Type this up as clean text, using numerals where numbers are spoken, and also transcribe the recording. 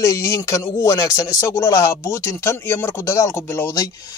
Leeyihiin kan ugu wanaagsan isagula lahaa Putin tan iyo markuu dagaalku bilowday.